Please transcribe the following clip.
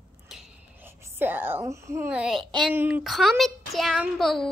So, and comment down below.